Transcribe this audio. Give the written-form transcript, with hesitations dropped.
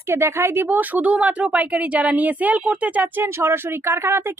আজকে দেখাই দিব শুধুমাত্র পাইকারি যারা নিয়ে সেল করতে চাচ্ছেন সরাসরি কারখানা থেকে।